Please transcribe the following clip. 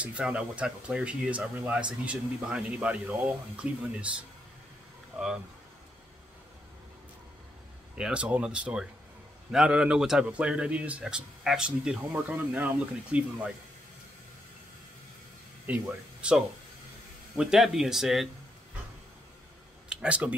Found out what type of player he is, I realized that he shouldn't be behind anybody at all. And Cleveland is, yeah, that's a whole nother story. Now that I know what type of player that is, actually did homework on him, now I'm looking at Cleveland like, anyway. So, with that being said, that's going to be